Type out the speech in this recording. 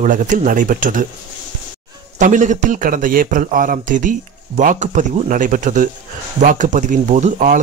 அலுவலகத்தில் நடைபெற்றது. தமிழகத்தில் கடந்த ஏப்ரல் 6ஆம் தேதி வாக்குப்பதிவு நடைபெற்றது. வாக்குப்பதிவின் போது.